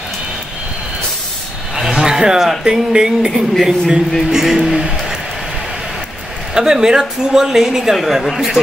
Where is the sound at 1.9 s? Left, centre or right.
Centre.